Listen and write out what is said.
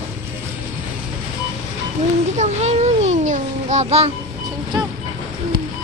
문기동 할머니인가 봐. 진짜?